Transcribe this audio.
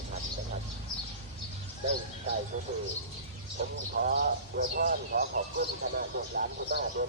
นะครับ ได้ใส่สุด ผมขออวยพรขอขอบคุณคณะลูกหลานที่มาเดิน